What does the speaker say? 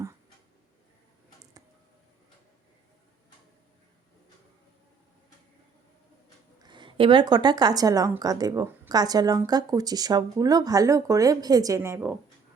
এবার কটা কাঁচা লঙ্কা দেব। কাঁচা লঙ্কা কুচি সবগুলো ভালো করে ভেজে নেব।